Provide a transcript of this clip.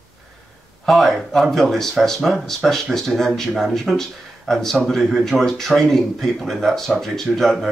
Hi, I'm Vilnius Fesma, a specialist in energy management and somebody who enjoys training people in that subject who don't know